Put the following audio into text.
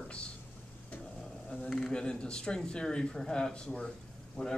And then you get into string theory, perhaps, or whatever.